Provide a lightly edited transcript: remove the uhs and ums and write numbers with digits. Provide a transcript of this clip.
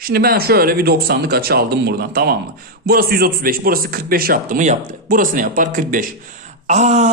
Şimdi ben şöyle bir 90'lık açı aldım buradan, tamam mı? Burası 135, burası 45 yaptı mı? Yaptı. Burası ne yapar? 45. Aa,